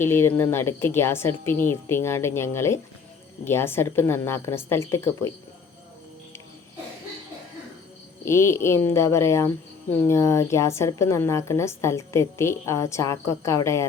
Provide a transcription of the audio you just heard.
ിലിരുന്ന് നടുക്ക് ഗ്യാസ് അടുപ്പിനെ ഇരുത്തിങ്ങാണ്ട് ഞങ്ങൾ ഗ്യാസ് അടുപ്പ് നന്നാക്കുന്ന സ്ഥലത്തേക്ക് പോയി. ഈ എന്താ പറയുക, ഗ്യാസ് അടുപ്പ് നന്നാക്കുന്ന സ്ഥലത്തെത്തി. ആ ചാക്കൊക്കെ അവിടെ.